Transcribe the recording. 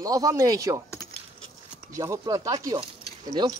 Novamente, ó. Já vou plantar aqui, ó. Entendeu?